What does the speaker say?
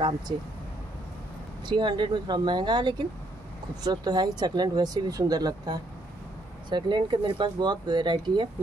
आराम से। 300 में थोड़ा महंगा है, लेकिन खूबसूरत तो है ही। सक्लेंट वैसे भी सुंदर लगता है। सक्लेंट के मेरे पास बहुत वैरायटी है।